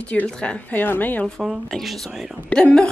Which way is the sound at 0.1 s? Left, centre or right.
Left.